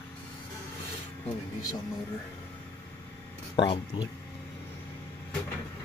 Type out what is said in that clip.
Probably Nissan motor. Probably.